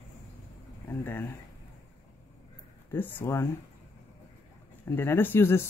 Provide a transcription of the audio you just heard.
And then this one. And then I just use this